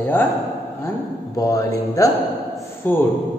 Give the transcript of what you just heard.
And boiling the food.